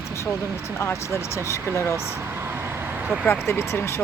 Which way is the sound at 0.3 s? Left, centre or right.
Right.